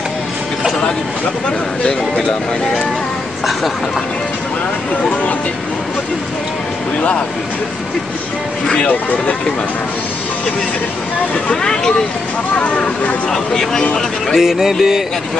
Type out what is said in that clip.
Kita lagi. Nah, ada yang lebih lama ini kayaknya. Beli lagi. Tekurnya gimana? Di ini di.